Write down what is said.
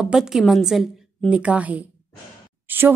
मोहब्बत की मंजिल निकाह है।